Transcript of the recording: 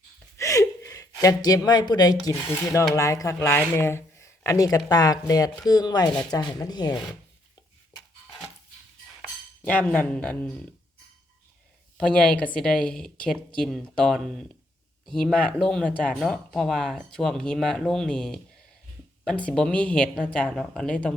อยากเก็บมาให้ผู้ใดกินติพี่น้องหลายคักหลายแน่ อันนี้ก็ตากแดดผึ่งไว้ล่ะจ้ะให้มันแห้ง ยามนั้นอัน พ่อใหญ่ก็สิได้เฮ็ดกินตอน หิมะลงนะจ้ะเนาะเพราะว่าช่วงหิมะลงนี่ มันสิบ่มีเห็ดเนาะจ้ะเนาะก็เลยต้อง